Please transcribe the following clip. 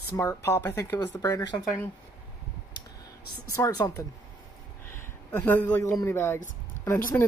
Smartpop, I think it was the brand or something. Smart something. And then like little mini bags. And I've just been